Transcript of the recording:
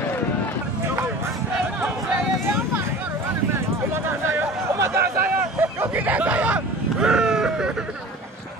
Oh my God, Zion! Go get that, Zion!